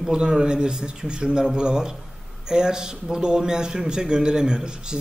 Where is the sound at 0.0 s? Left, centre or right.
Centre.